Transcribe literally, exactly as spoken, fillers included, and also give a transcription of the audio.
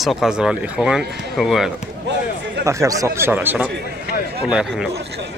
سوق أزرو الإخوان هو هذا آخر سوق في شهر عشرة، والله يرحمنا.